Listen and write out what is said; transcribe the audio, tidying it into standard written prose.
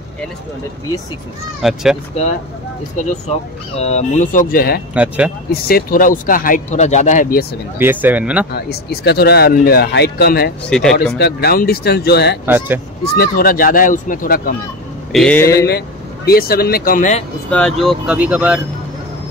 NS 200 BS6 में। अच्छा। इसका जो शॉक मोनोशॉक जो है, अच्छा, इससे थोड़ा उसका हाइट थोड़ा ज़्यादा है BS7 का। BS7 में ना? हाँ, इसका थोड़ा हाइट कम है और इसका ग्राउंड डिस्टेंस जो है, अच्छा, इसमें थोड़ा ज़्यादा है, उसमें थोड़ा कम है। BS7 में कम है उसका, जो कभी कभार।